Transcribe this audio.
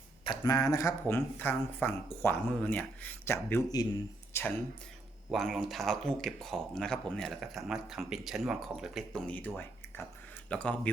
ถัดมานะครับผมทางฝั่งขวามือเนี่ยจะ built-in ชั้น วางรองเท้าตู้เก็บของนะครับผมเนี่ยแล้วก็สามารถทำเป็นชั้นวางของเล็กๆตรงนี้ด้วยครับแล้วก็